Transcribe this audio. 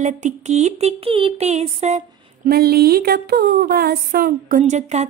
திக்கி திக்கி பேச, மல்லிகை பூவாசம் கொஞ்சம்.